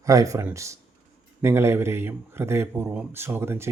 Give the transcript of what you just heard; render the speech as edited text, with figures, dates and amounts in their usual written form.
Hi friends, നിങ്ങളേവരെയും ഹൃദയപൂർവ്വം സ്വാഗതം.